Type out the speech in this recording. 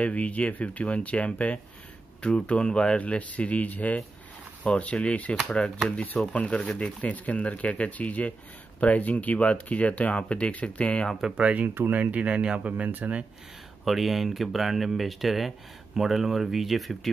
VJ51 champ है, true tone wireless series है। और चलिए इसे फटाक जल्दी से ओपन करके देखते हैं इसके अंदर क्या क्या चीज़ है। प्राइजिंग की बात की जाए तो यहाँ पे देख सकते हैं, यहाँ पे प्राइजिंग 299 यहाँ पे मेंशन है। और ये इनके ब्रांड एम्बेसडर हैं। Model number VJ50।